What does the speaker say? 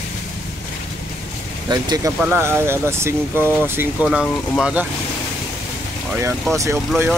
Time check na pala ay alas 5:05 ng umaga. O yan po si Obloy, oh,